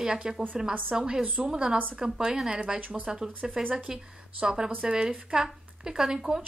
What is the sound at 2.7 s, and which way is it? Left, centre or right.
Speech, right.